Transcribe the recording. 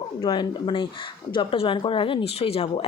Join মানে জবটা join করার আগে নিশ্চয়ই যাব।